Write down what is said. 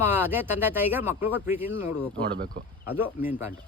ಅದೇ ತಂದೆ ತಾಯಿಗೆ ಮಕ್ಳುಗಳು ಪ್ರೀತಿಯಿಂದ ನೋಡ್ಬೇಕು. ನೋಡಬೇಕು. ಅದು ಮೇನ್ ಪಾಯಿಂಟ್.